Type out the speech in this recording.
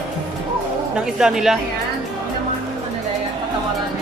Ng isda nila. Ayan, hindi naman ano nila yan, patawaran.